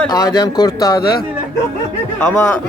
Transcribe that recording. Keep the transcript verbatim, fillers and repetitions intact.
Adem kurtardı. Ama.